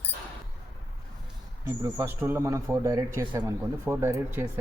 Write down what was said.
ఇప్పుడు ఫస్ట్ రూల్లో మనం 4 డైరెక్ట్ చేసామనుకోండి, 4 డైరెక్ట్ చేస్తే.